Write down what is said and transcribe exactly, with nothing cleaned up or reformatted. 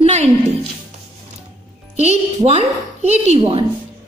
ninety, eight one eighty-one.